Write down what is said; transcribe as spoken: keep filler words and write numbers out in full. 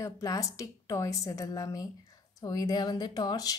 Plastic toys இதெல்லாமே. So இதை வந்து டார்ச்.